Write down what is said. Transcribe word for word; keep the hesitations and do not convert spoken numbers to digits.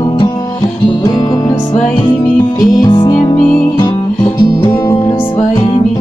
Выкуплю своими песнями, выкуплю своими.